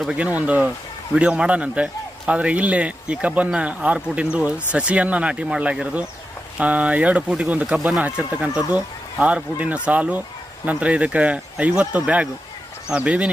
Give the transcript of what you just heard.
ಬಗ್ಗೆನೂ ಒಂದು ವಿಡಿಯೋ ಮಾಡೋಣಂತೆ. ಆದರೆ ಇಲ್ಲಿ ಈ ಕಬ್ಬನ್ನು 6 ಫೂಟಿಂದು ಸಸಿಯನ್ನು ನಾಟಿ ಮಾಡಲಾಗಿರೋದು. 2 ಫೂಟಿಗೆ ಒಂದು ಕಬ್ಬನ್ನು ಹಚ್ಚಿರ್ತಕ್ಕಂಥದ್ದು, 6 ಫೂಟಿನ ಸಾಲು. ನಂತರ ಇದಕ್ಕೆ 50 ಬ್ಯಾಗು ಬೇವಿನ.